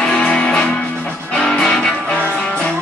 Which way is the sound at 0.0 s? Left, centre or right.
Centre.